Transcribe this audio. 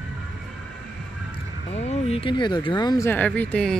Oh, you can hear the drums and everything.